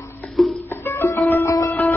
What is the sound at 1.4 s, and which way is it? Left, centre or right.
Music, left.